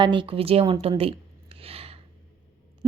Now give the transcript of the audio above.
నీకు విజయం ఉంటుంది.